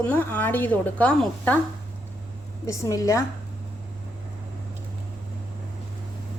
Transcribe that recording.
ഒന്ന് ആഡ് ചെയ്ത് കൊടുക്കാം മുട്ട. ബിസ്മില്ല.